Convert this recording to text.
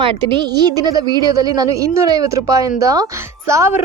ಮಾಡ್ತೀನಿ. ಈ ದಿನದ ವಿಡಿಯೋದಲ್ಲಿ ನಾನು 250 ರೂಪಾಯಿಂದ 1000.